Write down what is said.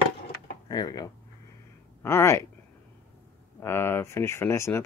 There we go. All right. Finish finessing up.